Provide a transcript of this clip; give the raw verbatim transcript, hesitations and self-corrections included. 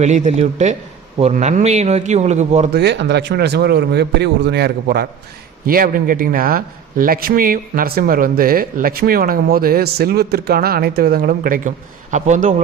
வெளியே தள்ளி விட்டு ஒரு நன்மையை நோக்கி உங்களுக்கு போகிறதுக்கு அந்த லக்ஷ்மி நரசிம்மர் ஒரு மிகப்பெரிய உறுதுணையாக இருக்க போகிறார். ஏன் அப்படின்னு கேட்டிங்கன்னா, லக்ஷ்மி நரசிம்மர் வந்து லக்ஷ்மி வணங்கும் போது செல்வத்திற்கான அனைத்து விதங்களும் கிடைக்கும். அப்போ வந்து உங்களோட.